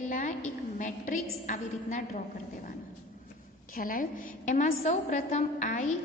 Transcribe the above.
પહેલાં એક મેટ્રિક્સ આવી રીતના ડ્રો કરી દેવાનો. ખ્યાલ આવ્યો? એમાં સૌ પ્રથમ આઈ.